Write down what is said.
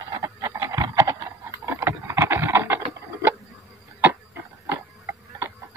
(no speech)